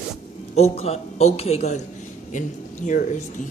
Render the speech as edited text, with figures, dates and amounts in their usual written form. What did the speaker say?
Okay guys, and here is the